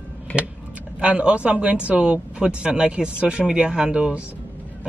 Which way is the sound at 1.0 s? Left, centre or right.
Right.